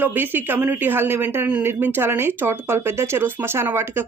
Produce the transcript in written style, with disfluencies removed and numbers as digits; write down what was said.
BC community హాల్ని వెంటనే నిర్మించాలని, చౌటుప్పల్ పెద్ద చెరువు శ్మశాన వాటిక.